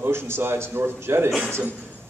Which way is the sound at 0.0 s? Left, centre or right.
Right.